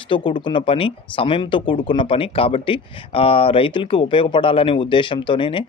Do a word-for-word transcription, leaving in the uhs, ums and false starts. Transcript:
తో కూడుకున్న పని, సమయంతో కూడుకున్న పని కాబట్టి రైతులకి ఉపయోగపడాలనే ఉద్దేశంతోనే.